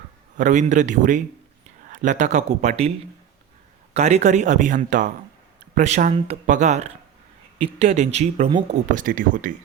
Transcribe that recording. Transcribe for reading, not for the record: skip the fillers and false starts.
रवींद्र धिवरे, लता काकू पाटील, कार्यकारी अभियंता प्रशांत पगार इत्यादींची प्रमुख उपस्थिती होती.